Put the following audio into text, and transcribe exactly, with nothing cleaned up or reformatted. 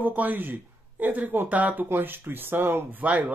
Vou corrigir. Entre em contato com a instituição, vai lá.